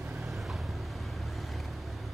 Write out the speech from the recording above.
(no speech)